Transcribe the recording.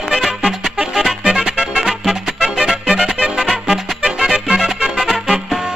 (no speech)